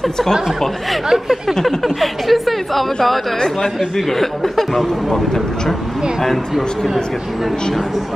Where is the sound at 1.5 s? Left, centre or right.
Centre.